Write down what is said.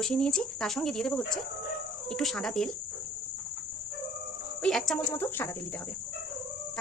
বসিয়ে নিয়েছি। তার সঙ্গে দিয়ে দেবো হচ্ছে একটু সাদা তেল, ওই 1 চামচ মতো সাদা তেল দিতে হবে।